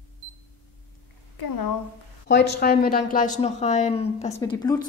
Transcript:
Genau. Heute schreiben wir dann gleich noch rein, dass wir die